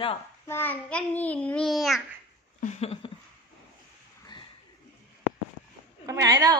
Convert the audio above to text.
Đâu? Bạn con nhìn mẹ. Con gái đâu?